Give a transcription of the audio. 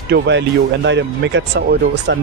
To value. എന്തായാലും മികച്ച ഒരു.